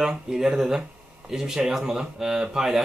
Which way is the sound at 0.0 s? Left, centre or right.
Centre.